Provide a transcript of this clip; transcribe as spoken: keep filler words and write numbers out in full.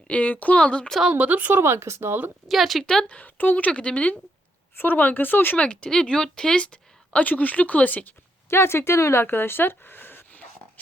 E, konu aldım, almadım, soru bankasını aldım. Gerçekten Tonguç Akademi'nin soru bankası hoşuma gitti. Ne diyor? Test açık uçlu klasik. Gerçekten öyle arkadaşlar.